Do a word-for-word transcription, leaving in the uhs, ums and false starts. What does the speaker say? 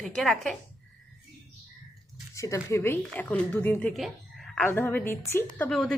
ঢেকে রাখে, সেটা ভেবেই এখন দুদিন থেকে আলাদাভাবে দিচ্ছি। তবে ওদের।